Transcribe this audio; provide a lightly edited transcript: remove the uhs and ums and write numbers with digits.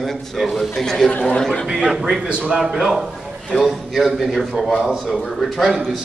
So things get boring. Wouldn't be a Preakness without Bill. Bill, he hasn't been here for a while, so we're trying to do